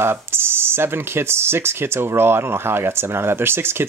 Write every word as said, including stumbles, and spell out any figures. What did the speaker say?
Uh, seven kits, six kits overall. I don't know how I got seven out of that. There's six kits.